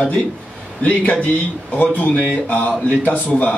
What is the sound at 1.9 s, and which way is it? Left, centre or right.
Speech, left.